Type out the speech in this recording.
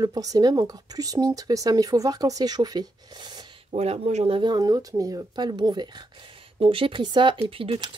Le pensais même encore plus mint que ça, mais il faut voir quand c'est chauffé. Voilà, moi j'en avais un autre, mais pas le bon vert. Donc j'ai pris ça, et puis de toute